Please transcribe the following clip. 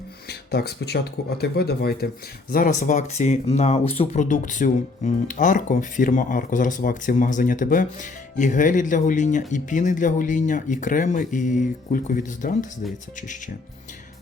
Так, спочатку АТБ давайте. Зараз в акції на усю продукцію Арко, фірма Арко, зараз в акції в магазині АТБ і гелі для гоління, і піни для гоління, і креми, і кулькові дезодоранти, здається, чи ще.